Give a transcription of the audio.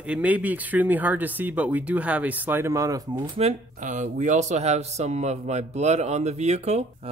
It may be extremely hard to see, but we do have a slight amount of movement. We also have some of my blood on the vehicle.